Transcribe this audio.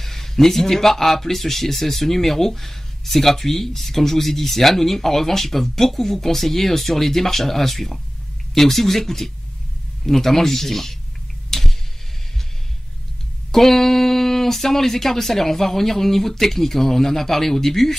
N'hésitez pas à appeler ce numéro. C'est gratuit, c'est comme je vous ai dit, c'est anonyme. En revanche, ils peuvent beaucoup vous conseiller sur les démarches à suivre. Et aussi vous écouter, notamment les victimes. Concernant les écarts de salaire, on va revenir au niveau technique. On en a parlé au début.